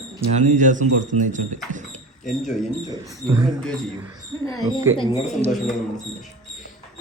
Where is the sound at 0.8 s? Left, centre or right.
Right.